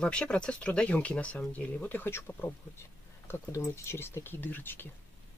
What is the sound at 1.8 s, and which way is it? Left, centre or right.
Speech, left.